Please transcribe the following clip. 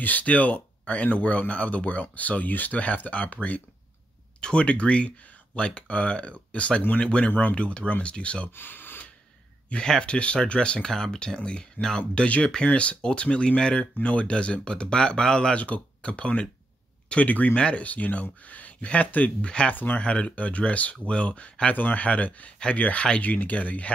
You still are in the world, not of the world. So you still have to operate to a degree like it's like when in Rome, do what the Romans do. So you have to start dressing competently. Now, does your appearance ultimately matter? No, it doesn't. But the biological component to a degree matters. You know, you have to learn how to dress well, have to learn how to have your hygiene together. You